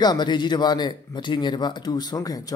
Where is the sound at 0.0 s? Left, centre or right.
Left.